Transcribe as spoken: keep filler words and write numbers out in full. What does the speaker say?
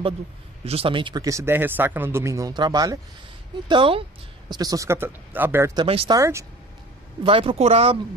Justamente porque se der ressaca no domingo não trabalha. Então, as pessoas ficam abertas até mais tarde, vai procurar.